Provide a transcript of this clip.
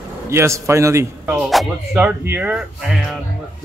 Yes, finally. So let's start here and let's